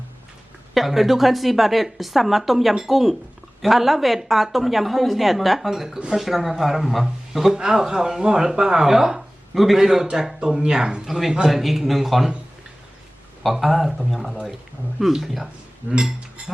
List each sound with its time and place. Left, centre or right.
0.7 s a woman's voice: centre
13.4 s a woman's voice: centre
15.9 s speech: centre